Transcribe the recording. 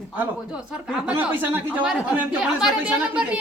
હાલો. જો સરકાર તમે પૈસા નાખી જાઓ, અમે એમ કે ગણેશભાઈ પૈસા નાખી દે.